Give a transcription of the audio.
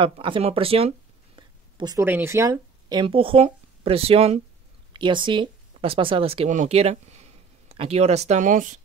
Hacemos presión, postura inicial, empujo, presión y así las pasadas que uno quiera. Aquí ahora estamos.